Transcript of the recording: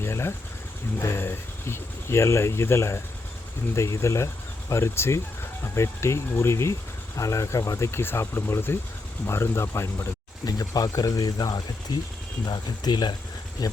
இலை, இந்த இலை இதழை பறித்து வெட்டி உருவி அழகாக வதக்கி சாப்பிடும் பொழுது மருந்தாக பயன்படுது. நீங்கள் பார்க்குறது இதுதான் அகத்தி. இந்த அகத்தியில்.